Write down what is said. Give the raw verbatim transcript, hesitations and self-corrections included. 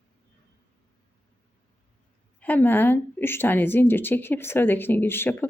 Hemen üç tane zincir çekip sıradakine giriş yapıp.